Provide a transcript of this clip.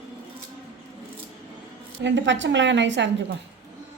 2 பச்சை மிளகாய் நைஸாக அரிஞ்சுக்கோ.